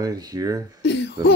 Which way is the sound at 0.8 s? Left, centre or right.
Left.